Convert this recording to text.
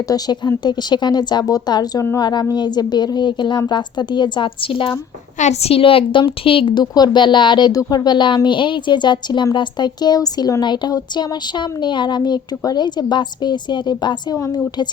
তো সেখান থেকে সেখানে যাব তার জন্য। আর আমি এই যে বের হয়ে গেলাম, রাস্তা দিয়ে যাচ্ছিলাম, আর ছিল একদম ঠিক দুপুরবেলা। আর এই দুপুরবেলা আমি এই যে যাচ্ছিলাম, রাস্তায় কেউ ছিল না। এটা হচ্ছে আমার সামনে। আর আমি একটু পরে এই যে বাস পেয়েছি, আর এই বাসেও আমি উঠেছি।